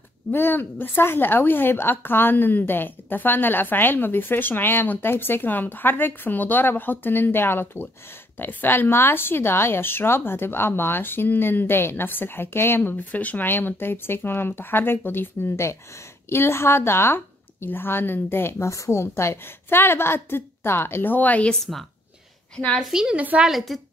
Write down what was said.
سهل قوي، هيبقى 가는데. اتفقنا الأفعال ما بيفرقش معايا منتهي بساكن ولا متحرك، في المضارع بحط 는데 على طول. طيب فعل 마시다 يشرب هتبقى 마시는데، نفس الحكاية ما بيفرقش معايا منتهي بساكن ولا متحرك، بضيف 는데. 일하다 일하는데، مفهوم. طيب فعل بقى 듣다 اللي هو يسمع، إحنا عارفين ان فعل.